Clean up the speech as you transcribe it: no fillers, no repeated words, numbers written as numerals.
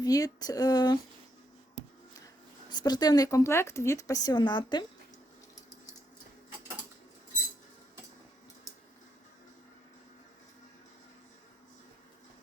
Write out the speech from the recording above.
Спортивний комплект від Пасіонати.